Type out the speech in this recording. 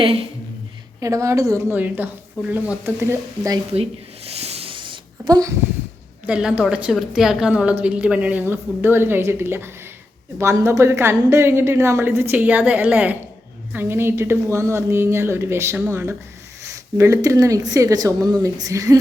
ഇടപാട് തീർന്നു പോയി കേട്ടോ. ഫുള്ള് മൊത്തത്തിൽ ഇതായിപ്പോയി. അപ്പം ഇതെല്ലാം തുടച്ച് വൃത്തിയാക്കുക എന്നുള്ളത് വലിയൊരു പണിയാണ്. ഞങ്ങൾ ഫുഡ് പോലും കഴിച്ചിട്ടില്ല. വന്നപ്പോൾ ഇത് കണ്ടു കഴിഞ്ഞിട്ട് പിന്നെ നമ്മളിത് ചെയ്യാതെ അല്ലേ, അങ്ങനെ ഇട്ടിട്ട് പോകാന്ന് പറഞ്ഞു കഴിഞ്ഞാൽ ഒരു വിഷമമാണ്. വെളുത്തിരുന്ന മിക്സിയൊക്കെ ചുമന്നു മിക്സി.